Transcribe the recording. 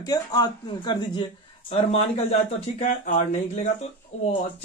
कर दीजिए। अगर माँ निकल जाए तो ठीक है, और नहीं निकलेगा तो वो।